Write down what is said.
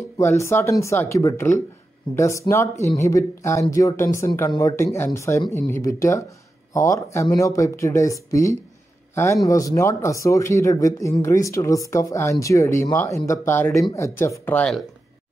Valsartan sacubitril does not inhibit angiotensin converting enzyme inhibitor or aminopeptidase P and was not associated with increased risk of angioedema in the Paradigm HF trial.